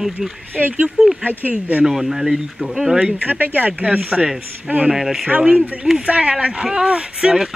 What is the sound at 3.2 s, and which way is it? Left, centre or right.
Speech, right.